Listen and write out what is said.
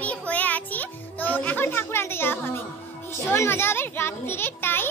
হয়ে আছি। তো এখন ঠাকুর আনতে যাওয়া হবে, ভীষণ মজা হবে রাত্রিরের টাইম।